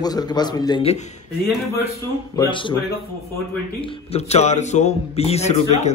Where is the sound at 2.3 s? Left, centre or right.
Centre.